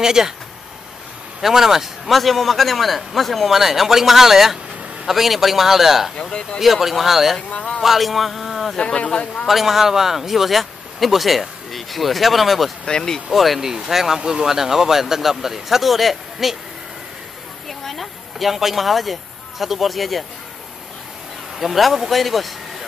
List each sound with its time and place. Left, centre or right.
0.0 s speech: centre
1.4 s speech: centre
2.0 s speech: centre
3.5 s a man's voice: centre
8.8 s a man's voice: left
9.5 s speech: centre
12.8 s speech: left
13.3 s speech: centre
13.6 s speech: centre
17.6 s a sound: centre
18.4 s speech: centre
21.5 s speech: centre